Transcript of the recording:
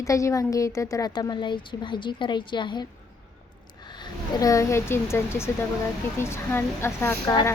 ताजी वांगे येतं, तर आता मला याची भाजी करायची आहे. तर ह्या चिंचांचे सुद्धा बघा किती छान असा आकार.